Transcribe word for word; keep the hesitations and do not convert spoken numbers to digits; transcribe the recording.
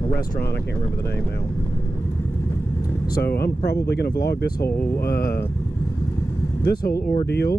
A restaurant, I can't remember the name now. So I'm probably gonna vlog this whole, uh, this whole ordeal.